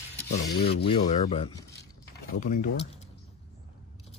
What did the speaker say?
What a weird wheel there, but opening door.